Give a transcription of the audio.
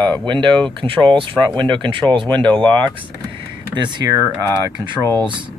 Window controls, front window controls, window locks. This here controls